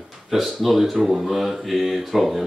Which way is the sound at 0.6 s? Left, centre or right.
Centre.